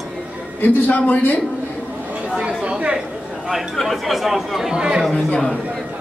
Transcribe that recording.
Imtisha Mohideen.